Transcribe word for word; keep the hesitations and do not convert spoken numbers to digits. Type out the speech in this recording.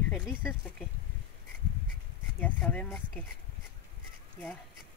Felices porque ya sabemos que ya.